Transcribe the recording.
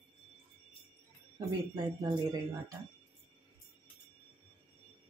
अभी इतना इतना ले रही हूँ आटा।